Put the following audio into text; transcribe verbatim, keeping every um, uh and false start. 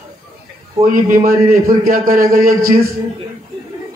कोई बीमारी नहीं, फिर क्या करेगा एक चीज?